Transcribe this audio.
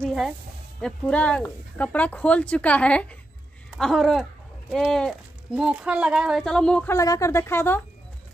भी है, ये पूरा कपड़ा खोल चुका है और ये मोखर लगाया हुआ है। चलो मोखर लगा कर दिखा दो।